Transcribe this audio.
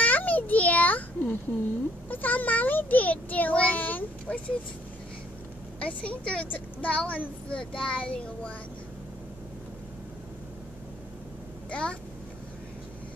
Mommy dear. Mm-hmm. What's that mommy dear doing? What's it? I think that one's the daddy one. That.